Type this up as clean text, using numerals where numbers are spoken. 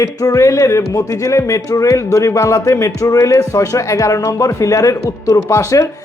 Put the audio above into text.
Metro রেলের মতিঝিলে metro rail দৈনিক বাংলাতে মেট্রো রেলের 611 নম্বর পিলারের উত্তর পাশের।